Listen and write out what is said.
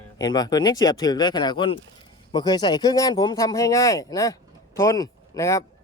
เห็นป่ะเพิ่นยังเสียบถึกเลยขนาดคน บ่เคยใส่คืองานผมทำให้ง่ายนะ ทนนะครับ